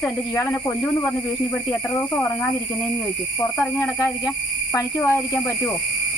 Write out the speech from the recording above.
എന്റെ ഇയാളെന്നെ കൊല്ലുമെന്ന് പറഞ്ഞ് ഭീഷണിപ്പെടുത്തി എത്ര ദിവസം ഉറങ്ങാതിരിക്കുന്നതെന്ന് ചോദിച്ചു. പുറത്തിറങ്ങി നടക്കാതിരിക്കാൻ, പണിക്ക് പോകാതിരിക്കാൻ പറ്റുമോ?